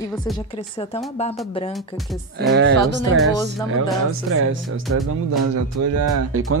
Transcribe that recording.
E você já cresceu até uma barba branca, que assim, só do nervoso da mudança. É o estresse, assim, é o estresse da mudança, já tô já... E quando